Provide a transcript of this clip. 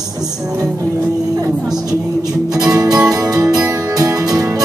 Strange.